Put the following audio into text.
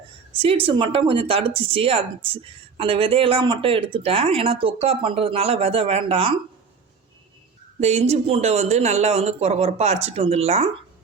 Seeds மட்டும் கொஞ்சம் தடுச்சிச்சு, அந்த விதையெல்லாம் மட்டும் எடுத்துட்டேன். ஏன்னா தொக்கா பண்ணுறதுனால விதை வேண்டாம். இந்த இஞ்சி பூண்டை வந்து நல்லா வந்து கொர கொரப்பாக அரைச்சிட்டு வந்துடலாம்.